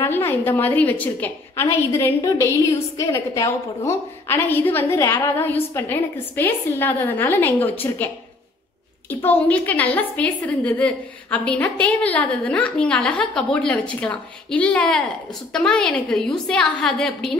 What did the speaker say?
நான் இந்த மாதிரி வச்சிருக்கேன். ஆனால் இது ரெண்டும் டெய்லி யூஸ்க்கு எனக்கு தேவைப்படும். ஆனால் இது வந்து ரேராக தான் யூஸ் பண்ணுறேன். எனக்கு ஸ்பேஸ் இல்லாததுனால நான் இங்கே வச்சிருக்கேன். இப்போ உங்களுக்கு நல்ல ஸ்பேஸ் இருந்தது அப்படின்னா தேவையில்லாததுன்னா நீங்கள் அழகாக கபோர்டில் வச்சுக்கலாம். இல்லை சுத்தமாக எனக்கு யூஸே ஆகாது அப்படின்னா.